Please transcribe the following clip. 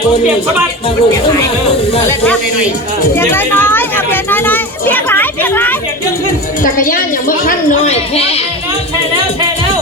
เปียกสะบัด เปียกน้อยๆเอาเปียกน้อยๆเปียกหลายเปียกหลาย เปียกเยอะขึ้น จักรยานอย่างเมื่อขั้นน้อยแท้ แชร์แล้วแชร์แล้ว